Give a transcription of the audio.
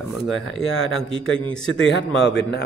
Mọi người hãy đăng ký kênh CTHM Việt Nam.